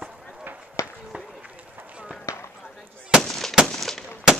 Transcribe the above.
It was like burning hot, and I just.